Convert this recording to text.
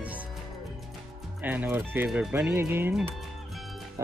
And our favorite bunny again.